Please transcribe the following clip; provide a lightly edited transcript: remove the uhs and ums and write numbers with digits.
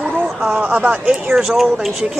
Poodle, about 8 years old, and she came.